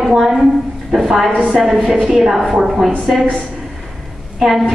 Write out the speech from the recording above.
1, the 5 to 750 about 4.6, and